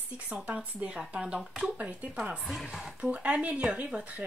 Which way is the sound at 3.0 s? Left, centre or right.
Right.